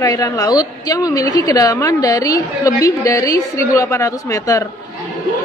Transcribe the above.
Perairan laut yang memiliki kedalaman dari lebih dari 1.800 meter.